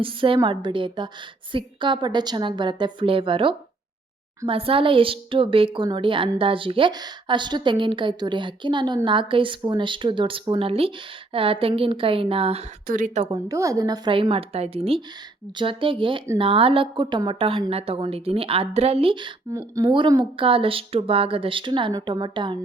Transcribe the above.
ಮಿಸ್ಸೇ ಮಾಡಬೇಡಿ ಆಯಿತಾ, ಸಿಕ್ಕಾಪಟ್ಟೆ ಚೆನ್ನಾಗಿ ಬರುತ್ತೆ ಫ್ಲೇವರು. ಮಸಾಲೆ ಎಷ್ಟು ಬೇಕು ನೋಡಿ ಅಂದಾಜಿಗೆ ಅಷ್ಟು ತೆಂಗಿನಕಾಯಿ ತುರಿ ಹಾಕಿ, ನಾನೊಂದು 4-5 ಸ್ಪೂನಷ್ಟು ದೊಡ್ಡ ಸ್ಪೂನಲ್ಲಿ ತೆಂಗಿನಕಾಯಿನ ತುರಿ ತೊಗೊಂಡು ಅದನ್ನು ಫ್ರೈ ಮಾಡ್ತಾಯಿದ್ದೀನಿ. ಜೊತೆಗೆ 4 ಟೊಮೊಟೊ ಹಣ್ಣನ್ನ ತೊಗೊಂಡಿದ್ದೀನಿ. ಅದರಲ್ಲಿ 3 ಮುಕ್ಕಾಲಷ್ಟು ಭಾಗದಷ್ಟು ನಾನು ಟೊಮೊಟೊ ಹಣ್ಣು.